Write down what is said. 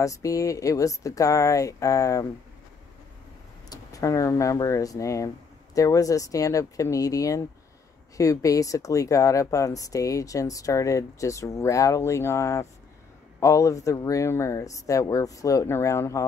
Cosby. It was the guy, I'm trying to remember his name. There was a stand-up comedian who basically got up on stage and started just rattling off all of the rumors that were floating around.